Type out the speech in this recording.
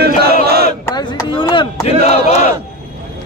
Tri city union.